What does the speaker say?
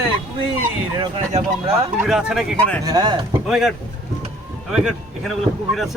কুমির ওখানে যাবো আমরা। কুমির আছে নাকি এখানে? হ্যাঁ। ও মাই গড, ও মাই গড, এখানে বলে কুমির আছে।